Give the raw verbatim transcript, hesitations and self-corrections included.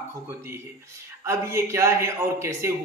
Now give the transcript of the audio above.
आँखों को दी है। अब ये क्या है और कैसे।